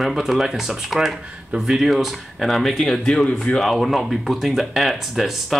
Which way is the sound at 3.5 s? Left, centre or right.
Centre.